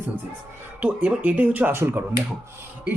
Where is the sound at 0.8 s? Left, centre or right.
Right.